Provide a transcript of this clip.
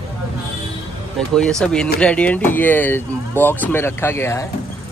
देखो ये सब इंग्रेडिएंट ये बॉक्स में रखा गया है।